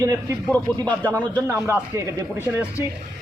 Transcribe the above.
তীব্র প্রতিবাদ জানানোর জন্য আমরা আজকে ডেপুটেশনে এসেছি।